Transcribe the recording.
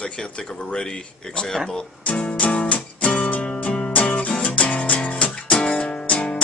I can't think of a ready example. Okay.